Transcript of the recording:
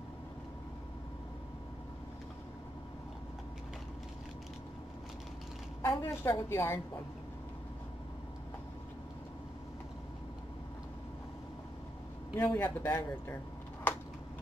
I'm going to start with the orange one. You know we have the bag right there.